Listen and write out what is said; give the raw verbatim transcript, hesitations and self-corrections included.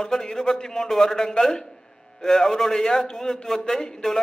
அவர்கள் இருபத்தி மூன்று வருடங்கள் அவருடைய தூதுத்துவத்தை இந்த உலக.